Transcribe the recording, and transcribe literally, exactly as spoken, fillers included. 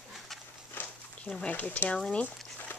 You gonna wag your tail, Lenny?